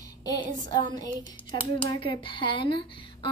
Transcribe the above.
It is a Sharpie marker pen.